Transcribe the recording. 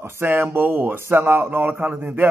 a Sambo or a sellout and all that kind of thing. There